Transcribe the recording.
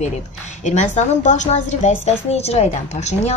Verib. Ermənistanın baş naziri vəzifəsini icra edən Paşinyan.